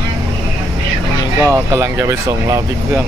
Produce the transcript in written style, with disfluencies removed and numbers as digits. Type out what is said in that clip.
อันนี้ก็กำลังจะไปส่งเราที่เครื่อง